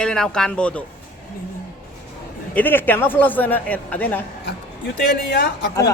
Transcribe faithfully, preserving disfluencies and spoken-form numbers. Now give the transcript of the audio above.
ನಾವು ಕಾಣ್ಬೋದು. ಇದಕ್ಕೆ ಕೆಮಫ್ಲಾಸ್ ಅದೇನಾ? ಯುತೇಲಿಯಾ.